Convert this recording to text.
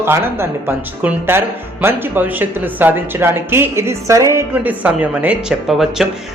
ఆనందాన్ని పంచుకుంటారు. మంచి భవిష్యత్తును సాధించడానికి ఇది సరైనటువంటి సమయం అనే చెప్పవచ్చు.